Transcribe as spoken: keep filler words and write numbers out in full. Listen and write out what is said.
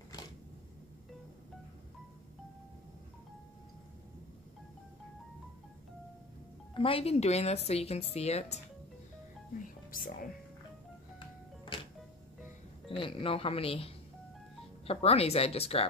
Am I even doing this so you can see it? I hope so. I didn't know how many pepperonis I just grabbed.